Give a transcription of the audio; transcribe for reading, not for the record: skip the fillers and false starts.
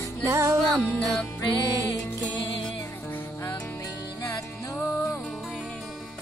Now I'm not breaking. I may not know it.